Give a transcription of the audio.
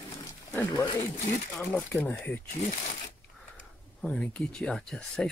Don't worry, dude, I'm not going to hurt you. I'm going to get you out here safe.